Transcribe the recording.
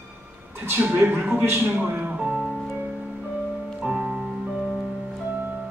대체 왜 울고 계시는 거예요?